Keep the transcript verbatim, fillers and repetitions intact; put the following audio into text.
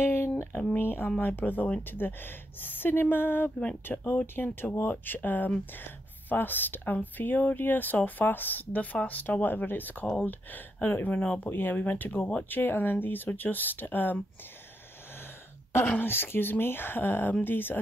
In, me and my brother went to the cinema. We went to Odeon to watch um, Fast and Furious, or Fast the Fast, or whatever it's called. I don't even know, but yeah, we went to go watch it. And then these were just um excuse me, um these are